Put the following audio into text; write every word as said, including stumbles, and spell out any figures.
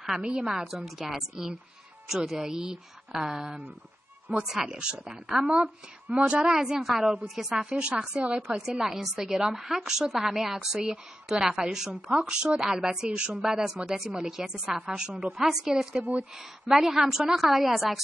همه مردم دیگه از این جدایی مطلع شدن. اما ماجرا از این قرار بود که صفحه شخصی آقای پاکدل در اینستاگرام هک شد و همه عکسای دو نفریشون پاک شد. البته ایشون بعد از مدتی مالکیت صفحه‌شون رو پس گرفته بود، ولی همچنان خبری از عکس.